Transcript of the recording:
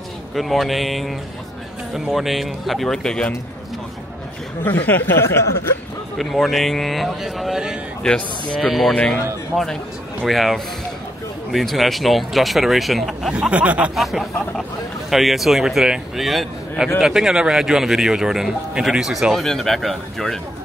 Good morning. Good morning. Happy birthday again. Good morning. Yes, good morning. Morning. We have the International Josh Federation. How are you guys feeling for today? Pretty good. I think I've never had you on a video, Jordan. Introduce yourself. I've been in the background. Jordan.